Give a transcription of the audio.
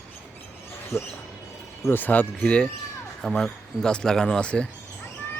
পুরো ছাদ ঘিরে আমার গাছ লাগানো আছে।